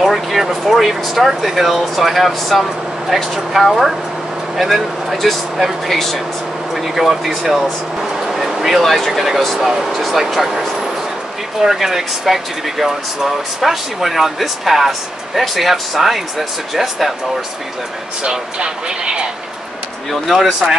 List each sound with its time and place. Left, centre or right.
0.0 s speech: centre
9.7 s speech: centre
11.6 s speech: centre
18.2 s speech: right